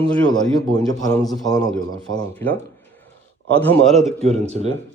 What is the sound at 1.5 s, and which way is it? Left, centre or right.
A man's voice, centre.